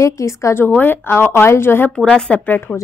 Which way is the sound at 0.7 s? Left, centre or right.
Left.